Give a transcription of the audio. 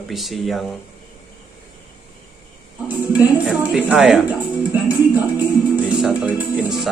PC yang FTA ya di satelit.